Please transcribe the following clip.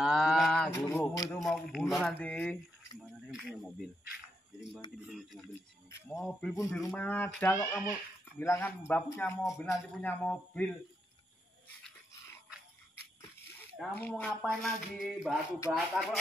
Ah, gurumu itu mau bunuh nanti. Mbak nanti kan punya mobil. Jadi Mbak nanti bisa nyuci mobil di sini. Mobil pun di rumah ada kok, kamu bilang kan Mbak punya mobil, nanti punya mobil. Kamu mau ngapain lagi? Batu bata kok.